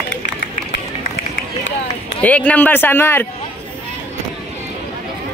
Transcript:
एक नंबर समर्थ.